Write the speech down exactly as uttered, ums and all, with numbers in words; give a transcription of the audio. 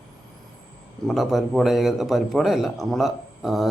നമ്മുടെ പരിപ്പുവട, പരിപ്പുവടയല്ല, നമ്മുടെ.